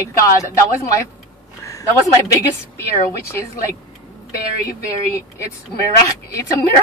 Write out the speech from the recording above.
God, that was my biggest fear, which is like very, very, it's a miracle.